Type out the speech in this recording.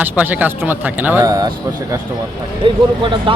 আশপাশে কাস্টমার থাকে না ভাই? হ্যাঁ, আশপাশে কাস্টমার থাকে। এই গরু কটার দাম?